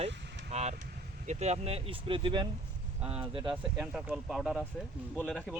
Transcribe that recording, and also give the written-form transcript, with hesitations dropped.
আর এতে আপনি স্প্রে দিবেন, যেটা আছে অ্যান্ট্রাকল পাউডার আছে, বলে রাখি।